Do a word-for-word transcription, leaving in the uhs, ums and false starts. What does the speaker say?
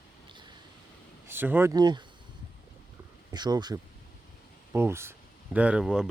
Сьогодні, йшовши повз дерево.